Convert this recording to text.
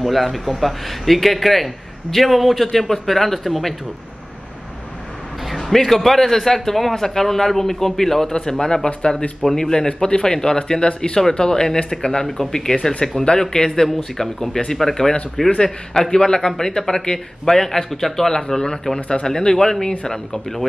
Acumuladas, mi compa. ¿Y qué creen? Llevo mucho tiempo esperando este momento. Mis compadres, exacto, vamos a sacar un álbum, mi compi. La otra semana va a estar disponible en Spotify, en todas las tiendas y sobre todo en este canal, mi compi, que es el secundario, que es de música, mi compi. Así para que vayan a suscribirse, activar la campanita para que vayan a escuchar todas las rolonas que van a estar saliendo. Igual en mi Instagram, mi compi, los voy